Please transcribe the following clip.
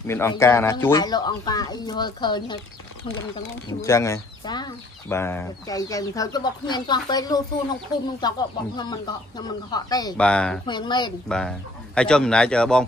មានអង្គការណាជួយ លោកអង្គការអីយល់ឃើញហើយខ្ញុំចឹង អញ្ចឹងហ៎ ចា បាទ ចៃចៃមិនត្រូវទៅបងគ្មានខ្លះពេលលូស៊ូក្នុងភូមិក្នុងចង់បងខ្ញុំមិនកុហកខ្ញុំមិនកុហកទេ បាទ គ្មានមែន បាទហើយចុះចំណែកបង។